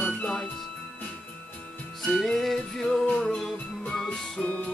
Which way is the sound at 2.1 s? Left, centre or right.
Centre.